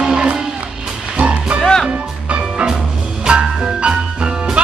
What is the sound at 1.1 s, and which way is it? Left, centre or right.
Music, right.